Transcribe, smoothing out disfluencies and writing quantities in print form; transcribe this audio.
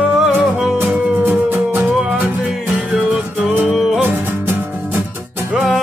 I need you, let's go.